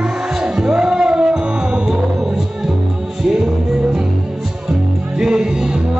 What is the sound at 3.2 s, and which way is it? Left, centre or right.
Music, centre.